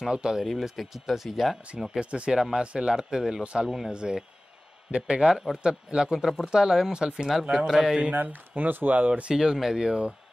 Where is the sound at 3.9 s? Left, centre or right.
Right.